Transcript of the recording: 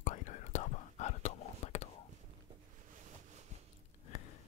かいろいろ多分あると思うんだけど。